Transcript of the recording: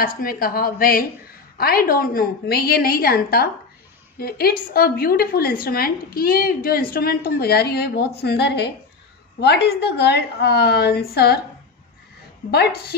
Last में कहा, well I don't know, मैं ये नहीं जानता। It's a beautiful instrument, कि ये जो इंस्ट्रूमेंट तुम बजा रही हो ये बहुत सुंदर है। What is the girl answer? But she